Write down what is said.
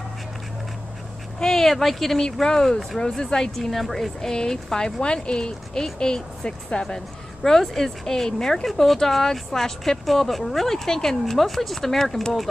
Hey, I'd like you to meet Rose. Rose's ID number is A5188867. Rose is a American Bulldog slash Pit Bull, but we're really thinking mostly just American Bulldog.